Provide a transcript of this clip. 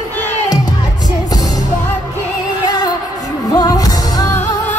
I just sparking up. You are.